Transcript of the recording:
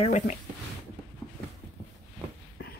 Bear with me.